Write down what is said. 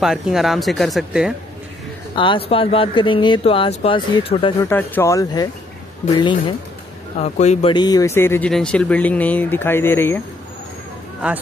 Parking आराम से कर सकते हैं। आसपास बात करेंगे तो आसपास ये छोटा छोटा चौल है, बिल्डिंग है, कोई बड़ी वैसे रेजिडेंशियल बिल्डिंग नहीं दिखाई दे रही है।